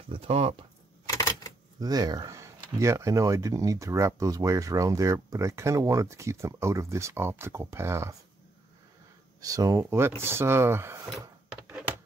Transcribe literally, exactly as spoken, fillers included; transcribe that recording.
To the top there. Yeah, I know I didn't need to wrap those wires around there, but I kind of wanted to keep them out of this optical path. So let's uh,